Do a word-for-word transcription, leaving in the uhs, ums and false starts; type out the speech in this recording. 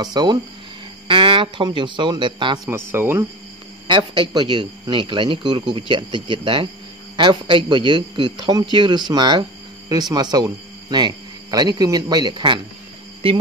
សូន្យ a ធំជាងសូន្យ delta ស្មើសូន្យ F X របស់យើងនេះកន្លែងនេះគឺលោកគ្រូបញ្ជាក់បន្តិចទៀតដែរ F X របស់យើងគឺធំជាងឬស្មើឬស្មើសូន្យណែកន្លែងនេះគឺមានបីលក្ខខណ្ឌ។ ទី